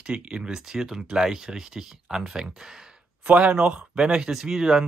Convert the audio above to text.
Investiert und gleich richtig anfängt. Vorher noch, wenn euch das Video dann